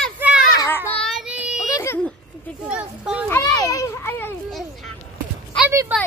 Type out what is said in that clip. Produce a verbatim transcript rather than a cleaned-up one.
Everybody.